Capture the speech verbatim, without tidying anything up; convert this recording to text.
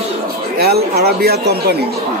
Al Arabia company.